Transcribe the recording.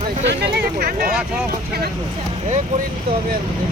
করে নিতে হবে।